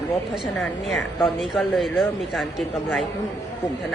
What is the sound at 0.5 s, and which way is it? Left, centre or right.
Speech, centre.